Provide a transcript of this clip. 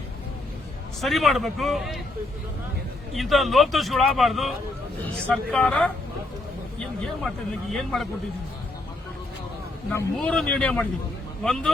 ಸರಿ ಮಾಡಬೇಕು. ಇಂಥ ಲೋಪದೋಷಗಳಾಗಬಾರ್ದು. ಸರ್ಕಾರ ಏನ್ ಮಾಡ್ತಾ ಇದ್ದೀವಿ, ಏನ್ ಮಾಡಕ್ ಕೊಟ್ಟಿದ್ದೀವಿ? ನಾವು ಮೂರು ನಿರ್ಣಯ ಮಾಡಿದ್ವಿ. ಒಂದು.